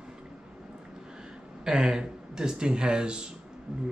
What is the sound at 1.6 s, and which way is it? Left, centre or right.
A man's voice, centre.